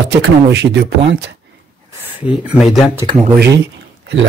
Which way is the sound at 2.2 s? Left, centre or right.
Centre.